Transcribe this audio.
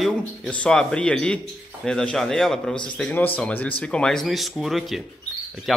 Eu só abri ali, né, da janela para vocês terem noção, mas eles ficam mais no escuro aqui. Daqui a